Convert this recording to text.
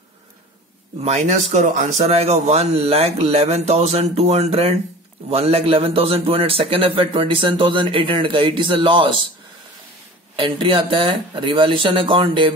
Minus करो, answer आएगा 1,11,200, 1,11,200। Second effect 27,800 का, it is a loss. Entry आता है revaluation account.